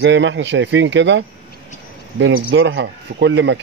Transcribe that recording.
زي ما إحنا شايفين كده بنبدرها في كل مكان.